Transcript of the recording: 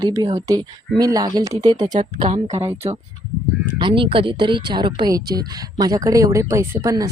गरिबी होते. मी लागेल तिथे त्याच्यात काम करायचो आणि कधीतरी 4 रुपये यायचे. माझ्याकडे एवढे पैसे पण.